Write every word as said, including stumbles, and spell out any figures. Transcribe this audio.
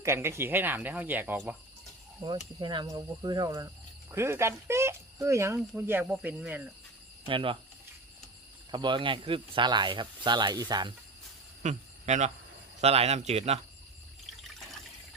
กันกับขี้ไข่น้ำได้เฮาแยกออกบ่ โอ้ยสิไปน้ำมันก็บ่คือเท่าแล้วเนาะ คือกันเป๊ะ คือหยังมันแยกบ่เป็นแม่นล่ะ แม่นบ่ เขาบอกว่าไงคือสาหร่ายครับสาหร่ายอีสาน แม่นบ่สาหร่ายน้ำจืดเนาะ